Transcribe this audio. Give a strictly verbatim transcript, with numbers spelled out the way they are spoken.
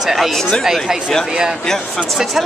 To aid, Absolutely. aid hay fever, yeah. Yeah, yeah, fantastic. So tell